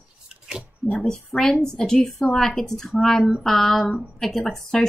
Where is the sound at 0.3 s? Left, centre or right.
Centre.